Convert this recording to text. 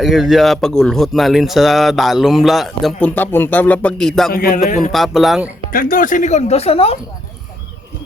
Kaya pag-ulhot na halin sa dalom la. Dyan punta-punta la, pagkita ko punta-punta pa lang. Kag daw sinigundos, ano?